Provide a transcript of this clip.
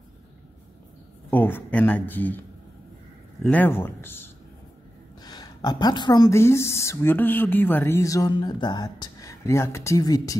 of energy levels. Apart from this, we would also give a reason that reactivity.